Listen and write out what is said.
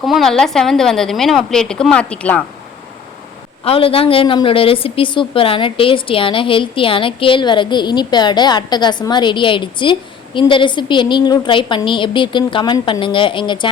நல்லா செவந்து வந்ததுமே நம்ம பிளேட்டுக்கு மாற்றிக்கலாம். அவ்வளோதாங்க, நம்மளோட ரெசிபி சூப்பரான டேஸ்டியான ஹெல்த்தியான கேழ்வரகு இனிப்பு அடை அட்டகாசமாக ரெடி ஆயிடுச்சு. இந்த ரெசிபியை நீங்களும் ட்ரை பண்ணி எப்படி இருக்குன்னு கமெண்ட் பண்ணுங்கள். எங்கள்